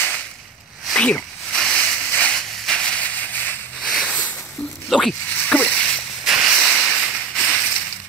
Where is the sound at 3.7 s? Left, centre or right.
Centre.